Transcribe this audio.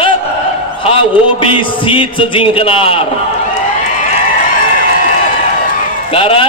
हा ओबीसीच जिंकणार, कारण.